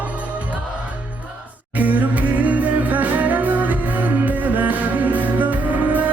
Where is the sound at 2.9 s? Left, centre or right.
Right.